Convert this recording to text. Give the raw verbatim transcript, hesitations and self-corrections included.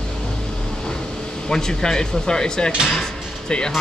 Once you've counted for thirty seconds, take your hand.